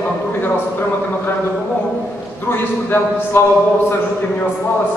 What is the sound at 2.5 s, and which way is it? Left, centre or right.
Speech, left.